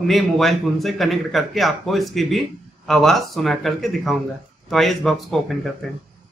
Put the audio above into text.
अपने mobile phone से connect करके आपको इसकी भी आवाज़ सुना करके दिखाऊंगा। तो आइए इस बॉक्स को ओपन करते हैं।